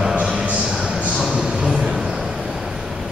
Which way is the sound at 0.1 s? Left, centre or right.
Right.